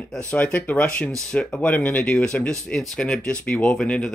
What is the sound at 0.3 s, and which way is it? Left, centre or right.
Speech, centre.